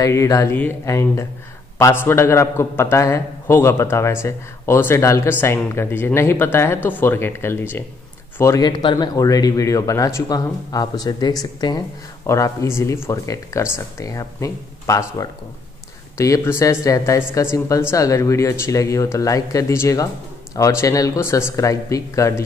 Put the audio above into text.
ID डालिए and password अगर आपको पता है, होगा पता वैसे, और उसे डालकर साइन इन कर दीजिए। नहीं पता है तो फॉरगेट कर लीजिए। फॉरगेट पर मैं ऑलरेडी वीडियो बना चुका हूँ, आप उसे देख सकते हैं और आप इजीली फॉरगेट कर सकते हैं अपने पासवर्ड को। तो ये प्रोसेस रहता है इसका सिंपल सा। अगर वीडियो अच्छी लगी हो तो लाइक कर दीजिएगा और चैनल को सब्सक्राइब भी कर दीजिएगा।